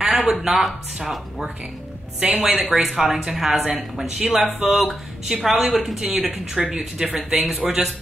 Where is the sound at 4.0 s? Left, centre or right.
Centre.